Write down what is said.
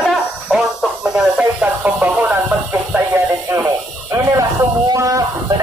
Untuk menyelesaikan pembangunan Masjid Sayyadin ini. Inilah semua.